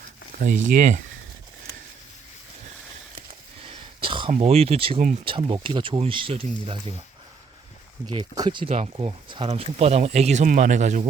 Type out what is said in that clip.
그러니까 이게 참 머위도 지금 참 먹기가 좋은 시절입니다. 지금 이게 크지도 않고 사람 손바닥 애기 손만 해가지고.